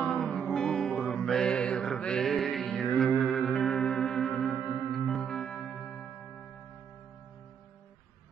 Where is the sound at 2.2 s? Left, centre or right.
Centre.